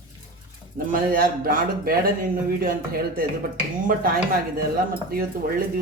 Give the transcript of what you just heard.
ನಮ್ಮನೇಲಿ ಯಾರು ಮಾಡೋದು ಬೇಡ ನೀನು ವೀಡಿಯೋ ಅಂತ ಹೇಳ್ತಾ ಇದ್ರು. ಬಟ್ ತುಂಬ ಟೈಮ್ ಆಗಿದೆ ಅಲ್ಲ, ಮತ್ತು ಇವತ್ತು ಒಳ್ಳೆ ದಿವಸ.